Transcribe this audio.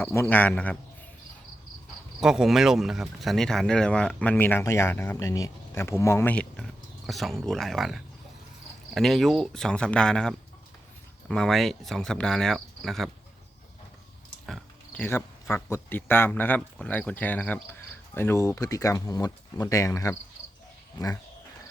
มดงานนะครับ ก็คงไม่ล่มนะครับ สันนิษฐานได้เลยว่ามันมีนางพญานะครับในนี้ แต่ผมมองไม่เห็นนะครับ ก็ส่องดูหลายวันแล้ว อันนี้อายุ2 สัปดาห์นะครับ มาไว้2 สัปดาห์แล้วนะครับ โอเคครับ ฝากกดติดตามนะครับ กดไลค์กดแชร์นะครับ ไปดูพฤติกรรมของมดแดงนะครับ นะ